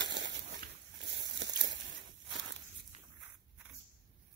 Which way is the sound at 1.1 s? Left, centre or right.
Right.